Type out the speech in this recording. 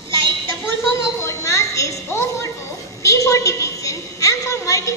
Like the full form of ODMAS is O for O, D for division, M for multiplication.